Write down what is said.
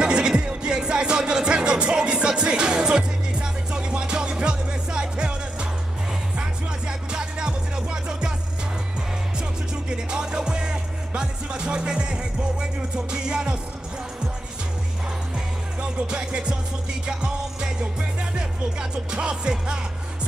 여기저기 DODXI 선전은 태도 촉 있었지. 솔직히 자생적인 환경이 변해 회사에 태어난 안주하지 않고 다닌 아버지는 완전 가스 청춘 죽이네 underwear 말리지마 절대 내 행보에 유통기한 없어. 넌 고백해 전성기가 없네요. 왜나 내 flow가 좀 거세.